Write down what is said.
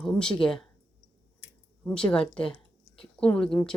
음식할 때 국물김치.